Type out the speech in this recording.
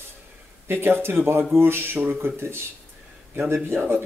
Écartez le bras gauche sur le côté. Gardez bien votre